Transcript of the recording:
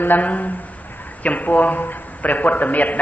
នឹងចំពោះព្រះពុទ្ធមេត្តា។